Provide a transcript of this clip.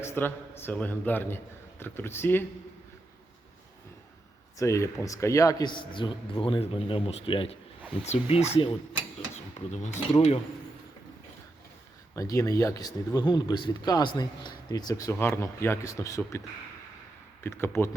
Екстра, це легендарні тракторці. Це є японська якість, двигуни на ньому стоять Mitsubishi. От зараз вам продемонструю. Надійний якісний двигун, безвідказний. Дивіться, як все гарно, якісно все під капот.